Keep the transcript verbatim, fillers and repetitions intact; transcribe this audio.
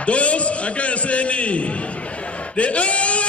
Those against, say nay. The